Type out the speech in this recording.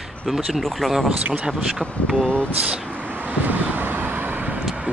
We moeten nog langer wachten, want hij was kapot.